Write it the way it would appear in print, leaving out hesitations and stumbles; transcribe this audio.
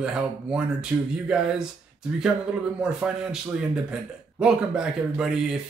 To help one or two of you guys to become a little bit more financially independent. Welcome back, everybody. If